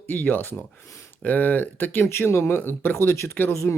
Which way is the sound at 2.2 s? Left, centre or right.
Left.